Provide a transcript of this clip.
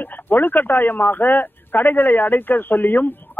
வலுக்கட்டாயமாக கடைகளை அடைக்க சொல்லியும்.